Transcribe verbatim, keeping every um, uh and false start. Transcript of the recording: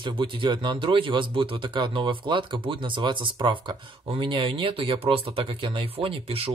Если вы будете делать на андроиде, у вас будет вот такая новая вкладка, будет называться «Справка». У меня ее нету, я просто, так как я на айфоне, пишу.